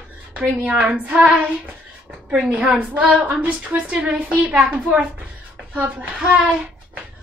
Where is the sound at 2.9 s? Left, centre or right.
Right.